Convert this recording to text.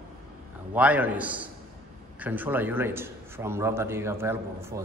Wireless controller unit from RobotDigg available for